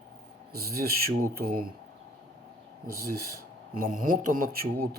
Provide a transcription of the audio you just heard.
Здесь чего-то он, здесь намотано чего-то.